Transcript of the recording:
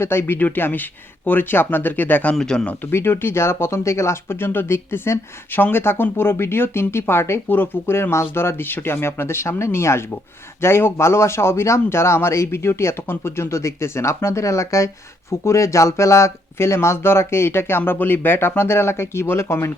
তাই ভিডিওটি আমি করেছি আপনাদেরকে দেখানোর জন্য। তো ভিডিওটি যারা প্রথম থেকে লাস্ট পর্যন্ত দেখতেছেন সঙ্গে থাকুন, পুরো ভিডিও তিনটি পার্টে পুরো পুকুরের মাছ ধরার দৃশ্যটি আমি আপনাদের সামনে নিয়ে আসব। যাই হোক, ভালোবাসা অবিরাম। যারা আমার এই ভিডিওটি এতক্ষণ পর্যন্ত দেখতেছেন, আপনাদের এলাকায় পুকুরে জাল ফেলে মাছ ধরাকে এটাকে আমরা বলি ব্যাট, আপনাদের এলাকায় কি বলে কমেন্ট।